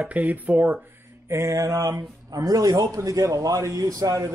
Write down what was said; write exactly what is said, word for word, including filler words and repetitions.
I paid for, and um, I'm really hoping to get a lot of use out of